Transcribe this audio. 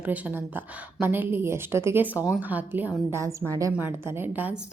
Celebration ಅಂತ. ಮನೆಯಲ್ಲಿ ಎಷ್ಟೊತ್ತಿಗೆ ಸಾಂಗ್ ಹಾಕಲಿ, ಅವ್ನು ಡ್ಯಾನ್ಸ್ ಮಾಡೇ ಮಾಡ್ತಾನೆ. ಡ್ಯಾನ್ಸ್.